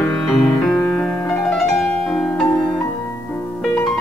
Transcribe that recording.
(no speech)